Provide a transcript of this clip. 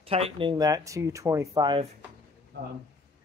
Tightening that T25.